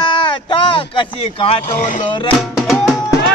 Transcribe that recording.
ता कसी काटोलो रे।